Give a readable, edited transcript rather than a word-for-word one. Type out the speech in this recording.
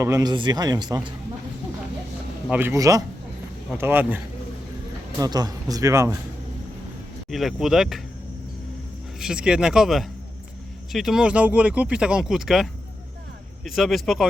Problem ze zjechaniem stąd. Ma być burza? No to ładnie. No to zwiewamy. Ile kłódek? Wszystkie jednakowe. Czyli tu można u góry kupić taką kłódkę i sobie spokojnie.